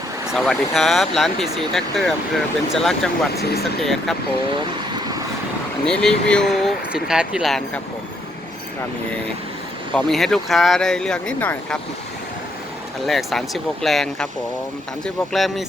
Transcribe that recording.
สวัสดีครับ ร้าน PC Tractor อำเภอเบญจลักษ์จังหวัดศรีสะเกษครับผม อันนี้รีวิวสินค้าที่ร้านครับผม ก็มี พอมีให้ลูกค้าได้เลือกนิดหน่อยครับ คันแรก 36 แรงครับผม 36 แรงมี